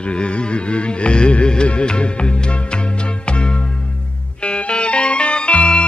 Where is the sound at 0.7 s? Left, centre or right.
Left.